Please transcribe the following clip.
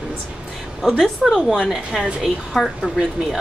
Well, this little one has a heart arrhythmia.